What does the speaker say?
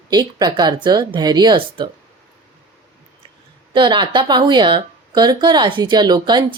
एक प्रकारचं धैर्य असतं. तर आता पाहूया कर्क राशीच्या लोकांची.